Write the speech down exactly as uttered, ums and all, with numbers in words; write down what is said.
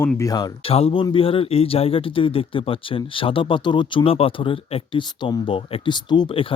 বিহার। শালবন বিহারের এই জায়গাটিতে দেখতে পাচ্ছেন সাদা পাথর ও চুনা পাথরের একটি স্তম্ভ, একটি স্তূপ এখানে।